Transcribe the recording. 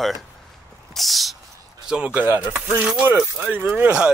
Someone got out a free whip. I didn't even realize.